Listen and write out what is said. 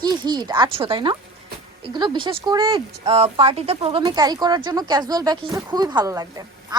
কি হিট, 800 তাই না? এগুলো বিশেষ করে পার্টিতে প্রোগ্রামে ক্যারি করার জন্য ক্যাজুয়াল ব্যাগ হিসেবে খুবই ভালো লাগবে।